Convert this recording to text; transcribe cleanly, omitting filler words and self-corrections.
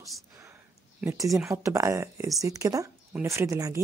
نبتدي نحط بقى الزيت كده ونفرد العجين.